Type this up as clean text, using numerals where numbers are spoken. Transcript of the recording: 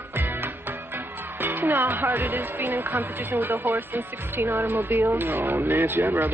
Do you know how hard it is being in competition with a horse and 16 automobiles? No, Nancy, I'd rather